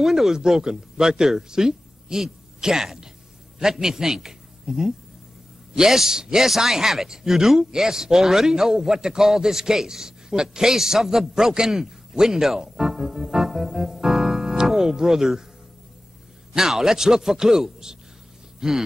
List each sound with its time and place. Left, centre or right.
0.0 s a man's voice: centre
16.5 s a man's voice: centre